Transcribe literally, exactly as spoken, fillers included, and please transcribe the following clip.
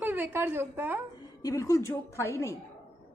बिल्कुल बेकार जोक था। ये बिल्कुल जोक था ही नहीं।